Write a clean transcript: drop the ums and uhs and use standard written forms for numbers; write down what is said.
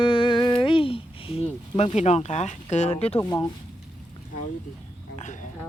ย นี่ เบิ่งพี่น้องค่ะ เกิดอยู่ทุกหมอง เอาอยู่ดิเอาดิเอา